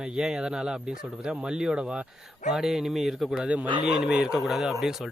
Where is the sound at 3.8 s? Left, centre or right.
Centre.